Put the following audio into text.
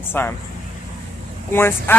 Time. Once.